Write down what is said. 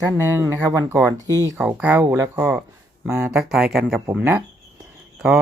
ท่านหนึ่งนะครับ วันก่อนที่เขาเข้าแล้วก็มาทักทายกันกับผมนะ ก็